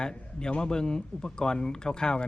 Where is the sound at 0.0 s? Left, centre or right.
Centre.